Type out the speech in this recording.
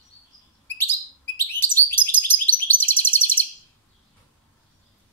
(no speech)